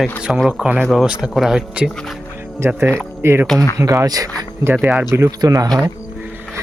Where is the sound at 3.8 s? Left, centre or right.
Right.